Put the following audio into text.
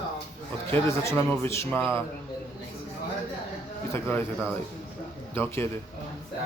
Od kiedy zaczynamy mówić Szma? I tak dalej, i tak dalej. Do kiedy?